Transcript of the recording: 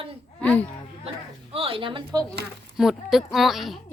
มันอ้อยนะมันพงนะ หมดตึกอ้อย